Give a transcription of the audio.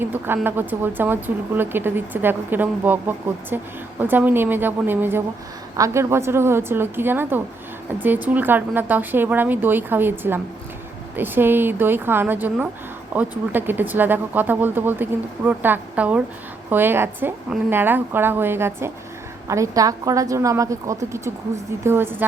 কিন্তু কান্না করছে, বলছে আমার চুলগুলো কেটে দিচ্ছে, দেখো কিরম বক বক করছে, বলছে আমি নেমে যাব নেমে যাব। আগের বছরও হয়েছিল কি জানো তো, যে চুল কাটবে না, তাও সেইবার আমি দই খাইয়েছিলাম, সেই দই খাওয়ানোর জন্য ও চুলটা কেটেছিল। দেখো কথা বলতে বলতে কিন্তু পুরো টাকটা ওর হয়ে গেছে, মানে ন্যাড়া করা হয়ে গেছে। আর এই টাক করার জন্য আমাকে কত কিছু ঘুষ দিতে হয়েছে।